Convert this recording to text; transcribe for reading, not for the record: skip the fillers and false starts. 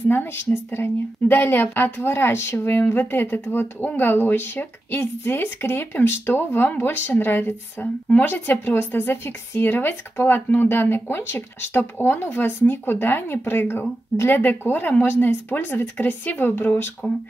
изнаночной стороне. Далее отворачиваем вот этот вот уголочек и здесь крепим, что вам больше нравится. Можете просто зафиксировать к полотну данный кончик, чтобы он у вас никуда не прыгал. Для декора можно использовать красивую брошку.